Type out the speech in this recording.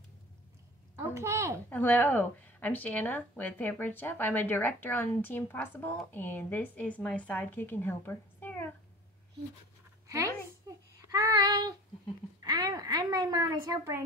Okay. Hello, I'm Shanna with Pampered Chef. I'm a director on Team Possible, and this is my sidekick and helper, Sarah. Hi. Hi. I'm my mama's helper.